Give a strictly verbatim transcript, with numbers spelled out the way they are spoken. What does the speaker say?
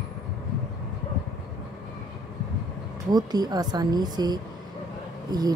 बहुत ही आसानी से ये।